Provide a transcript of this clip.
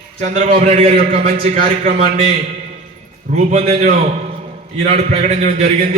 చంద్రబాబు నాయుడు గారి యొక్క మంచి కార్యక్రమాన్ని రూపొందించడం ఈనాడు ప్రకటించడం జరిగింది.